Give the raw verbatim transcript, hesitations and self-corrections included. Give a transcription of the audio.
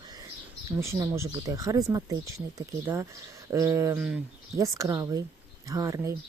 Мужчина може бути харизматичний, такий, да, е, яскравий, гарний.